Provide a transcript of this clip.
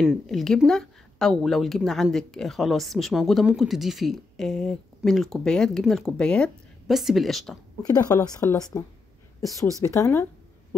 الجبنة، أو لو الجبنة عندك خلاص مش موجودة ممكن تضيفي من الكوبايات، جبنه الكوبايات بس بالقشطه. وكده خلاص خلصنا الصوص بتاعنا.